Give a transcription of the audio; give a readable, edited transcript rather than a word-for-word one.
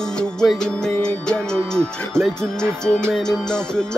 Your way, your man ain't got no years. Let you live for a man and I feel.